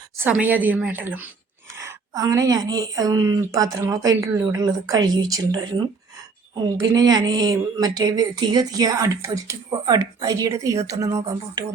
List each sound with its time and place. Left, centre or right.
0.2 s speech: centre